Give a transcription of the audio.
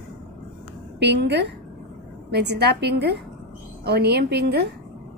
Pink, magenta pink, onion pink.